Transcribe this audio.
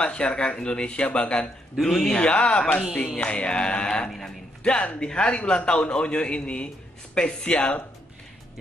Masyarakat Indonesia, bahkan dunia pastinya ya. Amin, amin, amin. Dan di hari ulang tahun Onyo ini spesial.